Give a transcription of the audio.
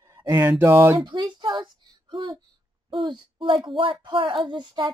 And please tell us who's like what part of the statue.